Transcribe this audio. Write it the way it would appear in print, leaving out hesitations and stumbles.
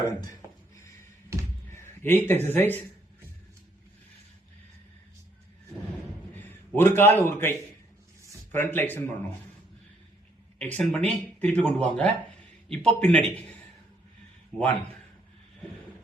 Seventh, eighth exercise. ஒரு கால் ஒரு கை ஃப்ரண்ட்ல எக்ஸ்டெண்ட் பண்ணணும். எக்ஸ்டெண்ட் பண்ணி திருப்பி கொண்டு வாங்க. இப்போ பின்னாடி. 1.